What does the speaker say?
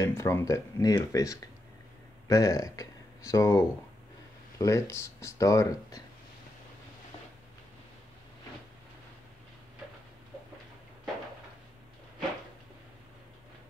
From the Nilfisk bag. So let's start.